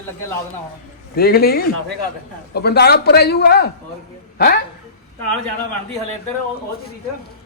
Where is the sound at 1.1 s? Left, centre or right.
Left.